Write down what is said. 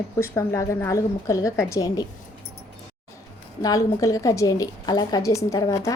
పుష్పంలాగా 4 ముక్కలుగా కట్ చేయండి. 4 ముక్కలుగా కట్ చేయండి. అలా కట్ చేసిన తర్వాత.